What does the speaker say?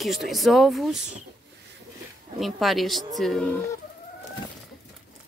Aqui os dois ovos. Limpar este.